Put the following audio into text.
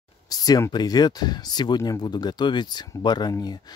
Всем привет! Сегодня буду готовить бараньи.